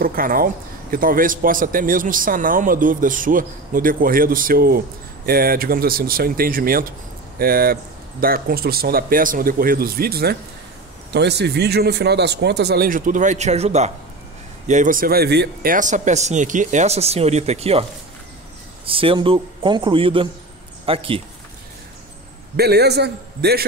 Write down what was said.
Para o canal, que talvez possa até mesmo sanar uma dúvida sua no decorrer do seu, digamos assim, do seu entendimento da construção da peça no decorrer dos vídeos, né? Então esse vídeo, no final das contas, além de tudo, vai te ajudar. E aí você vai ver essa pecinha aqui, essa senhorita aqui, ó, sendo concluída aqui. Beleza? Deixa